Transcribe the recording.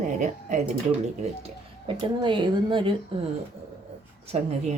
നേരെ ഇതിന്റെ ഉള്ളിൽ വയ്ക്കുക. പെട്ടെന്ന് വേവുന്നൊരു സംഗതിയാണ്.